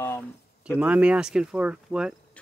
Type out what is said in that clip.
Do you mind me asking for what?